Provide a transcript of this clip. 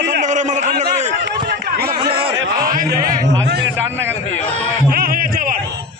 ঠান্ডা করে, মাথা ঠান্ডা করে, মাথা ঠান্ডা কর। টান না কেন দিয়ে? হ্যাঁ, হয়ে গেছে আবার।